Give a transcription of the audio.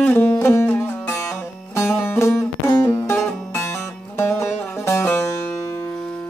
(no speech)